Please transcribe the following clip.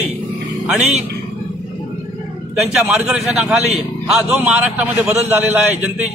आणि त्यांच्या मार्गदर्शनाखाली हा जो महाराष्ट्रामध्ये बदल झालेला आहे, जनतेची.